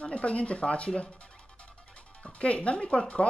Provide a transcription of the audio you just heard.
Non è per niente facile. Ok, dammi qualcosa.